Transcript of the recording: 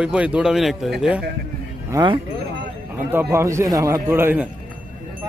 పోయి దూడ విన ఎక్కుతుంది ఇది. అంత బాగుంది దూడ విన.